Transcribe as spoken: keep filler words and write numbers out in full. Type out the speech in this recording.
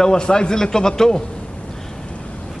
הוא עשה את זה לטובתו.